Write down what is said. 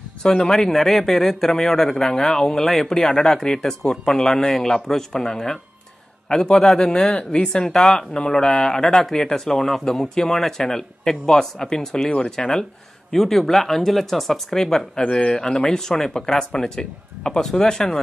So இந்த மாதிரி நிறைய பேர் திறமையோடு இருக்கிறாங்க. அவங்கெல்லாம் எப்படி அடடா கிரியேட்டர்ஸ்க்கு ஒர்க் பண்ணலான்னு எங்களை அப்ரோச் பண்ணாங்க. அது போதாதுன்னு ரீசெண்டாக நம்மளோட அடடா கிரியேட்டர்ஸில் one of the முக்கியமான channel tech pass அப்படின்னு சொல்லி ஒரு சேனல் யூடியூப்பில் 5 லட்சம் சப்ஸ்கிரைபர், அது அந்த மைல் ஸ்டோனை இப்போ கிராஸ் பண்ணுச்சு. அப்போ சுதர்ஷன்.